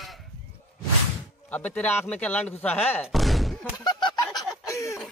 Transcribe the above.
अबे तेरे आंख में क्या लंड घुसा है?